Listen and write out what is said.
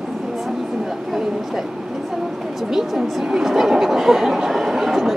次行くならこれに行きたい。みーちゃん連れて行きたいんだけどね。みーちゃん。